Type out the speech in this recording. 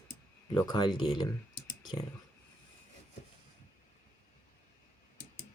Lokal diyelim. Kennel.